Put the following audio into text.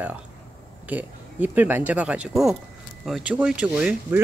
이렇게 잎을 만져봐 가지고 쭈글쭈글.